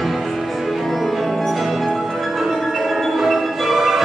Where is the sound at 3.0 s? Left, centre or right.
Centre.